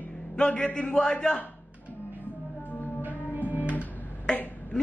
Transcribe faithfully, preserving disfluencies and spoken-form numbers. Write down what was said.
Ngagetin gua aja. Eh, ini.